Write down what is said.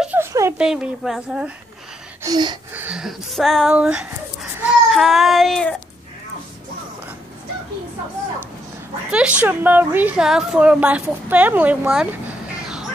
This is my baby brother. So, hi. Fisher Marina for my full family one.